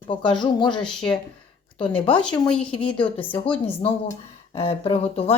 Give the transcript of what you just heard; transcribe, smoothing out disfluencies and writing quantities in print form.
Покажу, може, ще хто не бачив моїх відео, то сьогодні знову приготування.